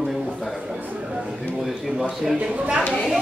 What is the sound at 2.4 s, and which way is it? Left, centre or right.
Speech, right.